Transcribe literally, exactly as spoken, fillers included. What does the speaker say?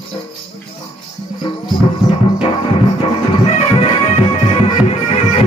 (no speech)